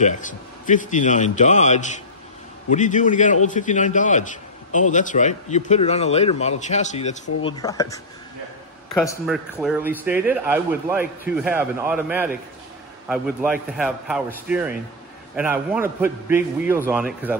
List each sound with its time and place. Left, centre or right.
0.0 s a man's voice: centre